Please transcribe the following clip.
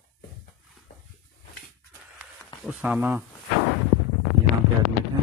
उसामा यहाँ पे एडमिट है।